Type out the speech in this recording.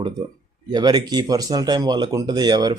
ఎవరికి personal time వాళ్ళకు ఉంటుంది, ఎవరి.